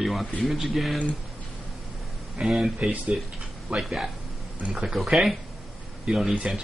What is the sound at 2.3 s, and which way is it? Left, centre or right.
Speech, centre.